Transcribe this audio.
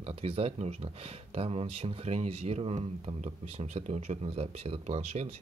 Отвязать нужно. Там он синхронизирован, там, допустим, с этой учетной записью этот планшет.